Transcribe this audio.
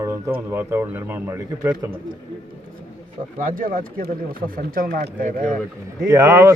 ಮಾಡುವಂಥ ಒಂದು ವಾತಾವರಣ ನಿರ್ಮಾಣ ಮಾಡಲಿಕ್ಕೆ ಪ್ರಯತ್ನ ಮಾಡ್ತೀವಿ. ಸರ್, ರಾಜ್ಯ ರಾಜಕೀಯದಲ್ಲಿ ಹೊಸ ಸಂಚಲನ ಆಗ್ತಾ ಇದೆ. ಯಾವ